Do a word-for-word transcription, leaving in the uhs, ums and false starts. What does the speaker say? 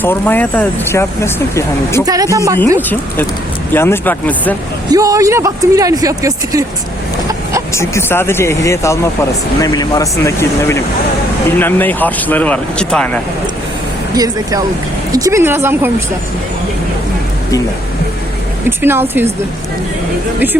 Sormaya da şey yapmıyorsun ki hani çok bildiğin İnternetten baktım. için. Evet, yanlış bakmışsın. Yo, yine baktım, yine aynı fiyat gösteriyor. Çünkü sadece ehliyet alma parası. Ne bileyim arasındaki ne bileyim bilmem ne harçları var iki tane. Gerizekalılık. iki bin lira zam koymuşlar. Bin lira. üç bin altı yüzdü.